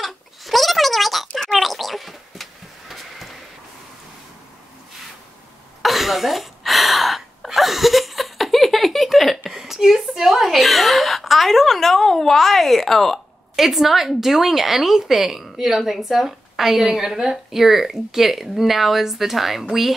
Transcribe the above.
Maybe this will make me like it. We're ready for you. You love it? I hate it. You still hate it? I don't know why. Oh, it's not doing anything. You don't think so? I'm getting rid of it? Now is the time. We